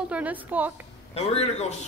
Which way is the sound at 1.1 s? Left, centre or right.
Left.